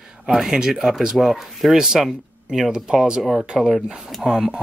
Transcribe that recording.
Hinge it up as well. There is some, you know, the paws are colored on.